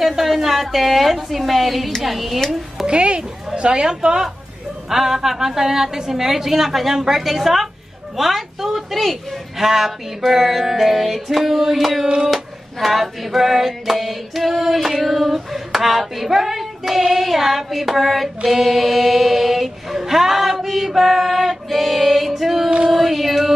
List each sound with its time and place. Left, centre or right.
0.2 s music: centre
2.9 s a woman's voice: right; by 7.7 s centre
8.2 s music: centre
22.8 s female singing: centre